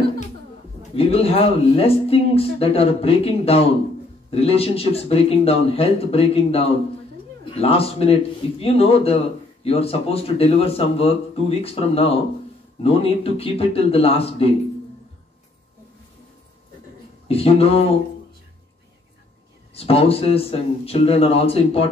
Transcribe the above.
We will have less things that are breaking down, relationships breaking down, health breaking down. Last minute, if you know you are supposed to deliver some work 2 weeks from now, no need to keep it till the last day. If you know spouses and children are also important.